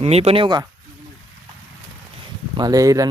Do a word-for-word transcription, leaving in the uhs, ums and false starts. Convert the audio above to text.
मी पण येऊ का? मला यायला.